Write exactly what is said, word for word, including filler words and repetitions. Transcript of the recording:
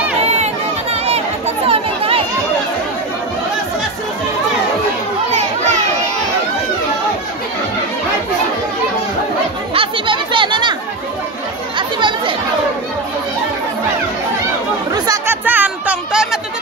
Asi baby nana. Asi baby. Rusak kacang tong toe.